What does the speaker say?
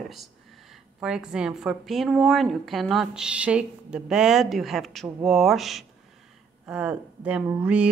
For example, for pinworm, you cannot shake the bed, you have to wash them